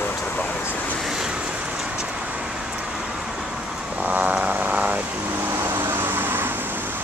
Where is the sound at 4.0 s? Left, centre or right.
Right.